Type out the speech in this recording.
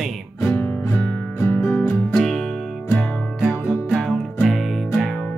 Theme. D, down, down, up, down, A, down.